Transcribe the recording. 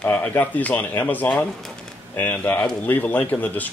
I got these on Amazon, and I will leave a link in the description.